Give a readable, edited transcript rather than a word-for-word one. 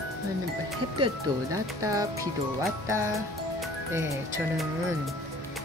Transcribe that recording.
햇볕도 났다, 비도 왔다. 네, 저는.